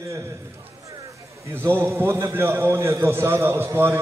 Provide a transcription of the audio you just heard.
Iz ovog podneblja on je do sada ostvario.